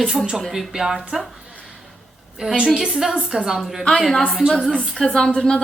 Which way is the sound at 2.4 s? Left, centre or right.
Right.